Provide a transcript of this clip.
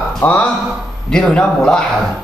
ديروا هنا ملاحظة.